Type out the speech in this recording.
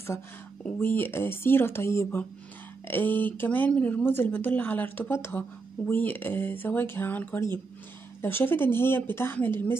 وسيرة طيبة. كمان من الرموز اللي بتدل على ارتباطها وزواجها عن قريب. لو شافت ان هي بتحمل المسك.